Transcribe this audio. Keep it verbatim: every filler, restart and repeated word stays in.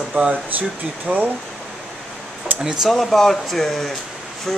About two people, and it's all about uh,